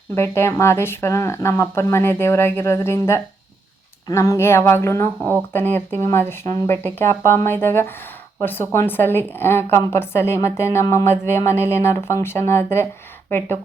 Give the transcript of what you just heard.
ಬೆಟ್ಟ ಮಹದೇಶ್ವರ ನಮ್ಮ ಅಪ್ಪನ ಮನೆ ದೇವರಾಗಿರೋದ್ರಿಂದ ನಮಗೆ ಯಾವಾಗ್ಲೂ ಹೋಗ್ತಾನೆ ಇರ್ತೀವಿ ಮಹದೇಶ್ವರನ ಬೆಟ್ಟಕ್ಕೆ. ಅಪ್ಪ ಅಮ್ಮ ಇದ್ದಾಗ ವರ್ಷಕ್ಕೊಂದ್ಸಲ ಕಂಪಲ್ಸರಿ. ಮತ್ತು ನಮ್ಮ ಮದುವೆ ಮನೇಲಿ ಏನಾದ್ರು ಫಂಕ್ಷನ್ ಆದರೆ ಬೆಟ್ಟಕ್ಕೆ.